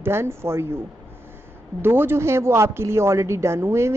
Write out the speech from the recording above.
Done for you. दो जो हैं वो आपके लिए ऑलरेडी डन हुए।